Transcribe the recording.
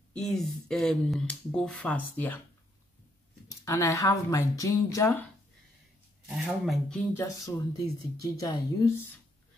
Is go fast, yeah. And I have my ginger. So this is the ginger I use.